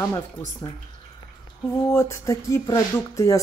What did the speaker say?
Самое вкусное. Вот такие продукты я.